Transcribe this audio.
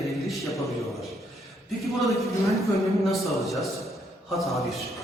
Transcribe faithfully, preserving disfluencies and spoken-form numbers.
Giriş yapabiliyorlar. Peki buradaki güvenlik önlemini nasıl alacağız? Hata bir.